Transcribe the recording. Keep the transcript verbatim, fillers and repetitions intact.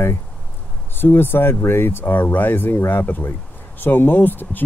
Suicide rates are rising rapidly. So most